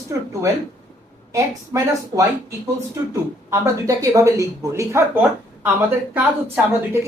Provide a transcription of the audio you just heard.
To 12, x minus y equals to 2। আমরা দুইটাকে এভাবে লিখবো। লিখার পর আমাদের কাজ হচ্ছে আমরা দুইটাকে